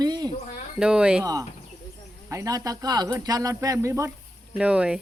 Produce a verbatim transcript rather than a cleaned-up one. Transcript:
โดย อ่า ให้นาตาก้าเฮือนชันลันแป้นมีเบิด โดย